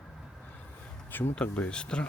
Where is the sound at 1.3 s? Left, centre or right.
Centre.